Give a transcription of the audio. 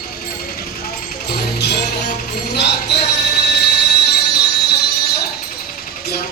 पंढरपुरात.